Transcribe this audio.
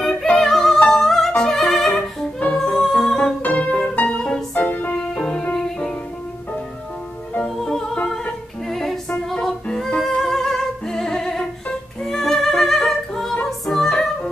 Piace lambir così. Voi che sapete che cosa.